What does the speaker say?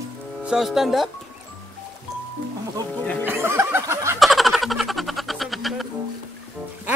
So stand up.